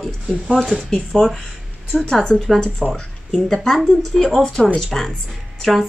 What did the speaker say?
Imported before 2024, independently of tonnage bands.